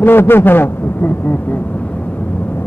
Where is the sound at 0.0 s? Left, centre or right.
Left.